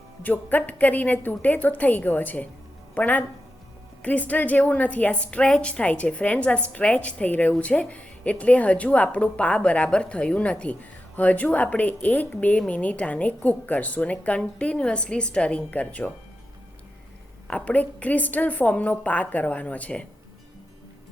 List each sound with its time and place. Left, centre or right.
0.2 s a woman's voice: left
17.5 s a woman's voice: centre